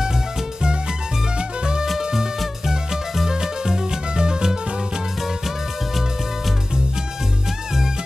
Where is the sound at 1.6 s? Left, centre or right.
Right.